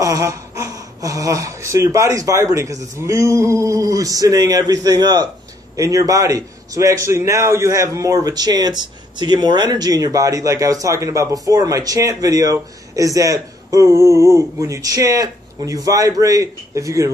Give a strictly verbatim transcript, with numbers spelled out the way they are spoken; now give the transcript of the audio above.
Uh, uh, so your body's vibrating because it's loosening everything up in your body. So actually now you have more of a chance to get more energy in your body. Like I was talking about before in my chant video, is that ooh, when you chant, when you vibrate, if you get